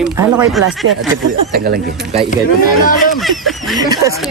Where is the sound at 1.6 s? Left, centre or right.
Right.